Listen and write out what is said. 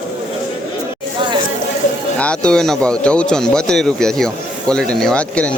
આ તુવેરનો ભાવ 1432 રૂપિયા થયો. ક્વોલિટીની વાત કરીએ.